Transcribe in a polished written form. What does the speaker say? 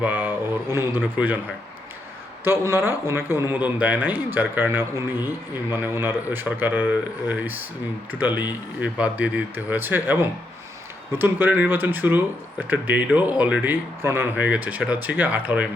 বা ওর অনুমোদনের প্রয়োজন হয়। তো ওনারা ওনাকে অনুমোদন দেয় নাই, যার কারণে উনি মানে ওনার সরকারের টোটালি বাদ দিয়ে দিতে হয়েছে এবং নতুন করে নির্বাচন শুরু একটা ডেটও অলরেডি প্রণয়ন হয়ে গেছে, সেটা হচ্ছে কি 18ই।